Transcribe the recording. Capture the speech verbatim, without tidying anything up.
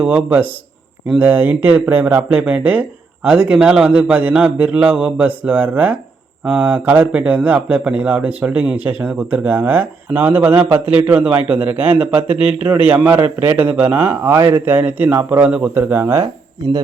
ஓபஸ் இந்த interior primer apply பண்ணிவிட்டு அதுக்கு மேலே வந்து பார்த்தீங்கன்னா பிர்லா ஓபஸில் வர்ற கலர் பெயிண்ட் வந்து அப்ளை பண்ணிக்கலாம் அப்படின்னு சொல்லிட்டு இங்கே இன்ஸ்ட்ரக்ஷன் வந்து கொடுத்துருக்காங்க. நான் வந்து பார்த்தீங்கன்னா பத்து லிட்டர் வந்து வாங்கிட்டு வந்திருக்கேன். இந்த பத்து லிட்டருடைய எம்ஆர்பி ரேட் வந்து பார்த்தீங்கன்னா ஆயிரத்தி ஐநூற்றி நாற்பது ரூபா வந்து கொடுத்துருக்காங்க. இந்த.